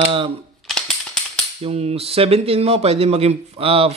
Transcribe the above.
Yung 17 mo, pwede maging